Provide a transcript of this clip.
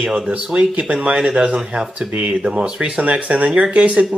This week. Keep in mind it doesn't have to be the most recent X, and in your case it